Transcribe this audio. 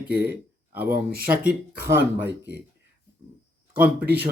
এবং শাকিব খান ভাইকে কম্পিটিশন।